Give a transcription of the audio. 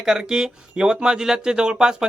कारण की यवतमाळ जिल्ह्याचे जवळपास